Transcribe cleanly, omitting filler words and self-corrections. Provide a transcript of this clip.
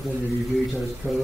And review each other's code.